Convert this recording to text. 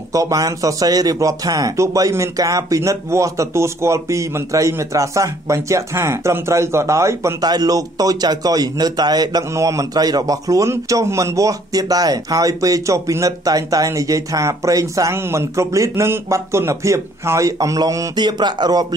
ក៏បានសរសេររៀបរាប់ថា ទោះបីមានការពិនិត្យវាស់ទទួលស្គាល់ពីមន្ត្រីមាត្រាសាស្ត្របញ្ជាក់ថាត្រឹមត្រូវក៏ដោយ ប៉ុន្តែលោកតូចចៅកុយនៅតែដឹកនាំមន្ត្រីរបស់ខ្លួនចុះមិនវាស់ទៀតដែរ ហើយពេលចុះពិនិត្យតែងតែនិយាយថាប្រេងសាំងមិនគ្រប់លីត្រនិងបាត់គុណភាព ហើយអំឡុងទាប្រាក់រាប់